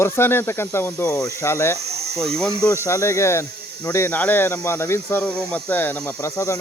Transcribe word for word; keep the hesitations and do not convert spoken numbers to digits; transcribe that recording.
ವರ್ಷಾನೆ ಅಂತಕ್ಕಂಥ ಒಂದು ಶಾಲೆ. ಸೊ ಈ ಒಂದು ಶಾಲೆಗೆ ನೋಡಿ, ನಾಳೆ ನಮ್ಮ ನವೀನ್ ಸರ್ ಅವರು ಮತ್ತು ನಮ್ಮ ಪ್ರಸಾದ್.